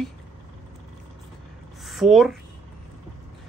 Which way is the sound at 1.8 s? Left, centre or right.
Centre.